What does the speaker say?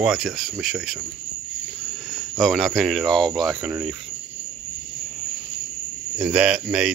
Watch this. Let me show you something. Oh, and I painted it all black underneath. And that made